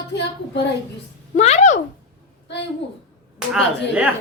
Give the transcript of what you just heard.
આખું ભરાઈ ગયું છે. મારું. તઈ હું હાલે, લે.